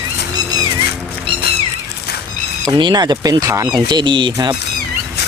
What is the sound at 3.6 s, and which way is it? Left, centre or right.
Speech, right.